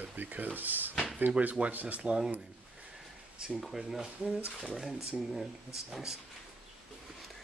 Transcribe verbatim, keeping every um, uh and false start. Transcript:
Because if anybody's watched this long, they've seen quite enough. Oh, that's clever. I hadn't seen that. That's nice.